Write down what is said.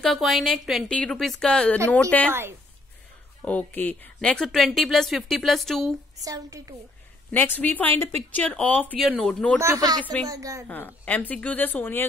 का कॉइन है, 20 रुपीज का नोट है। Okay, next 20 plus 50 plus 2 72। Next we find picture of your note. Note के ऊपर किसमें? हाँ, एमसीक्यूज है सोनिया।